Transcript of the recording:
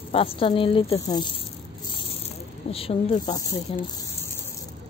পাঁচটা নিলেই তো হয়। সুন্দর পাথর এখানে।